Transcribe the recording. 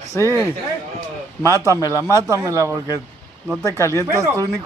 Sí. Mátamela, mátamela, porque no te calientas tú ni.